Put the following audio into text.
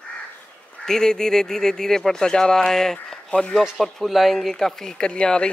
धीरे धीरे धीरे धीरे बढ़ता जा रहा है। हॉलीहॉक पर फूल आएंगे, काफ़ी कलियां आ रही।